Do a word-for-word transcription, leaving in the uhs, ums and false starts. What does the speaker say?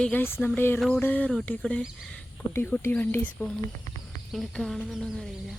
Guys, നമ്മുടെ road റോട്ടിൽ കൂടെ കുട്ടി കുട്ടി വണ്ടീസ് പോകുന്നു. നിങ്ങൾക്ക് കാണുന്നുണ്ടോന്ന് അറിയില്ല.